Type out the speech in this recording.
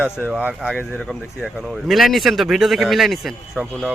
আছে, আগে যেরকম দেখছি এখনো মিলাই নিছেন তো? ভিডিও দেখে মিলাই নিছেন? সম্পূর্ণ।